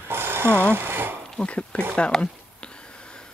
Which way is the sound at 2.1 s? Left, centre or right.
Left.